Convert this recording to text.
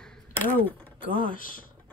Oh gosh.